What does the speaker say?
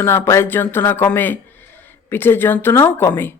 পায়ের যন্ত্রণা কমে, পিঠের যন্ত্রণাও কমে।